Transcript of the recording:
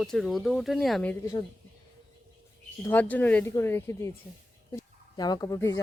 হচ্ছে রোদও ওঠেনি, আমি এদিকে সব ধোয়ার জন্য রেডি করে রেখে দিয়েছি। জামা কাপড় ভেজে।